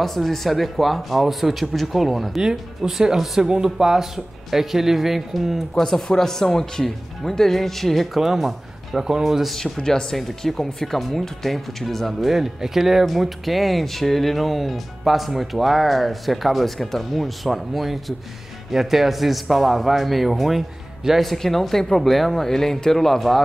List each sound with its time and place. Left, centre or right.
0.0 s speech: centre
2.5 s speech: centre
5.9 s speech: centre
9.6 s speech: centre
10.1 s speech: centre
21.2 s speech: centre